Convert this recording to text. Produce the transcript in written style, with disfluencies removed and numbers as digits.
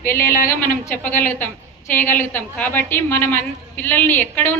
వెళ్ళేలాగా మనం చెప్పగలుగుతాం, చేయగలుగుతాం. కాబట్టి మనం పిల్లల్ని ఎక్కడ.